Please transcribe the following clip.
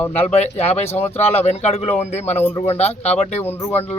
40-50 సంవత్సరాల వెనుకడుగులో ఉంది మన ఉండ్రుగొండ. కాబట్టి ఉండ్రుగొండలో